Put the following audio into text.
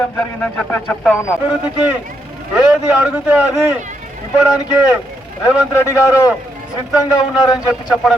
జరిగిందని చెప్పి చెప్తా ఉన్నా. అభివృద్ధికి ఏది అడిగితే అది ఇవ్వడానికి రేవంత్ రెడ్డి గారు సిద్ధంగా ఉన్నారని చెప్పి చెప్పడం.